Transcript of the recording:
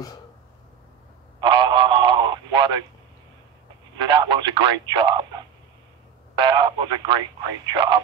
That was a great job. That was a great, great job.